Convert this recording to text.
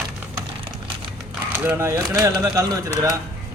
இதில் நான் ஏற்கனவே எல்லாமே கலந்து வச்சுருக்கிறேன்.